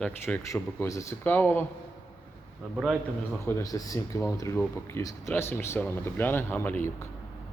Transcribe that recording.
Так що, якщо би когось зацікавило, набирайте, ми знаходимося 7 км Львова по Київській трасі між селами Дубляни, Гамаліївка.